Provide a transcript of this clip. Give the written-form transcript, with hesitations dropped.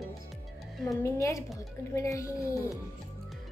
Mummy ने आज बहुत कुछ बनाया है।